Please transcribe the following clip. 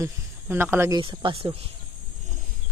Na nakalagay sa paso.